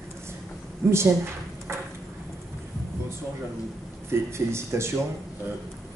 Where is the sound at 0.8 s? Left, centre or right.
Right.